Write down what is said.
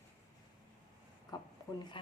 ขอบคุณค่ะ